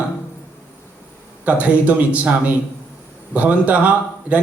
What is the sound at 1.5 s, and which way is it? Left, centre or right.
A man's voice, right.